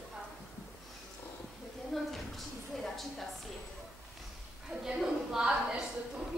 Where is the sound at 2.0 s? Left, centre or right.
Centre.